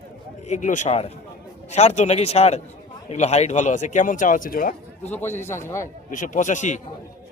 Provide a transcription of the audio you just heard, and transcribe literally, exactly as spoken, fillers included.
এগুলো ষাঁড়, ষাঁড় তো নাকি ষাঁড়? এগুলো হাইট ভালো আছে। কেমন চাওয়া হচ্ছে জোড়া? দুশো পঁচিশ আছে ভাই। দুশো পঁচাশি।